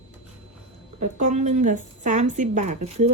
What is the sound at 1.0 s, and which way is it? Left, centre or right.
Speech, right.